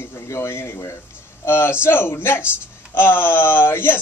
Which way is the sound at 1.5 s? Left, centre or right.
Left.